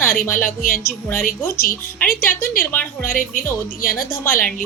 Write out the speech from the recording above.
रीमा लागू यांची होणारी गोची आणि त्यातून निर्माण होणारे विनोद यानं धमाल आणली.